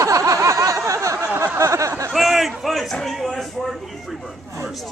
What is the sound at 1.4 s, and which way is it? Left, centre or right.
Speech, right.